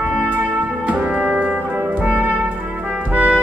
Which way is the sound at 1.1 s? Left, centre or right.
Right.